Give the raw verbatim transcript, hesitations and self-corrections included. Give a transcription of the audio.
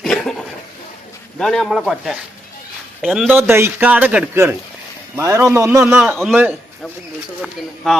ഇതാണ് നമ്മളെ കൊറ്റ. എന്തോ ദഹിക്കാതെ കിടക്കുകയാണ്. വയറൊന്ന് ഒന്ന് ഒന്ന് ഒന്ന്. ആ.